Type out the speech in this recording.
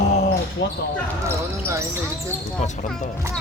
좋았다. 여는 거 아닌데 이렇게. 돌파 잘한다.